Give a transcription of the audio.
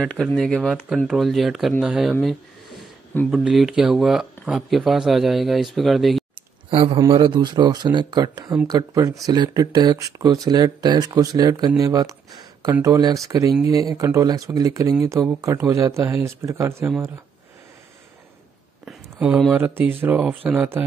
करने के बाद कंट्रोल जेड करना है हमें, डिलीट किया हुआ आपके पास आ जाएगा। इस प्रकार देखिए। अब हमारा दूसरा ऑप्शन है कट। हम कट पर सिलेक्टेड टेक्स्ट को सिलेक्ट करने के बाद कंट्रोल एक्स करेंगे, कंट्रोल एक्स पर क्लिक करेंगे तो वो कट हो जाता है इस प्रकार से हमारा। अब हमारा तीसरा ऑप्शन आता है।